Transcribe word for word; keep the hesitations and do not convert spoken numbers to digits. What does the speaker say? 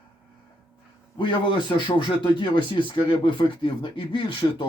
Виявилося, що вже тоді російська РЕБ ефективна. І більше того,